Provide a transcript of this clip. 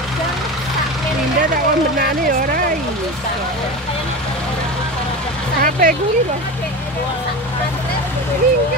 Linda tak kon benane ya ora iso. HP ku iki lho.